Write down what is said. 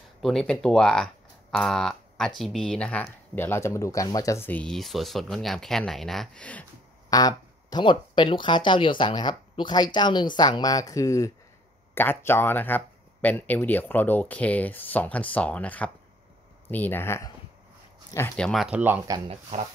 ตัวนี้เป็นตัวRGB นะฮะ เดี๋ยวเราจะมาดูกันว่าจะสีสวยสดงดงามแค่ไหนนะ ทั้งหมดเป็นลูกค้าเจ้าเดียวสั่งนะครับ ลูกค้าอีกเจ้าหนึ่งสั่งมาคือ การ์ดจอนะครับ เป็น NVIDIA Quadro K 2002 นะครับ นี่นะฮะ อ่ะเดี๋ยวมาทดลองกันนะครับ